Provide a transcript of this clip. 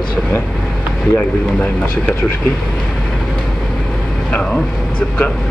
Zobaczymy, jak wyglądają nasze kaczuszki. O, zupka.